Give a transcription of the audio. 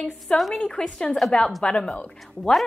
So many questions about buttermilk. What